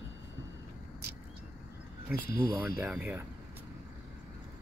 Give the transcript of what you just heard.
Let's move on down here.